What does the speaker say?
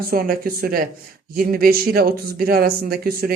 Sonraki süre 25 ile 31 arasındaki süre.